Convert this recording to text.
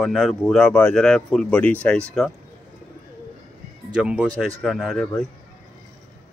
और नर भूरा बाजरा है, फुल बड़ी साइज का, जंबो साइज का नर है भाई।